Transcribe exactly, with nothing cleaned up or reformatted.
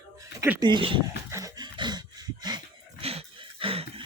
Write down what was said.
കിട്ടി.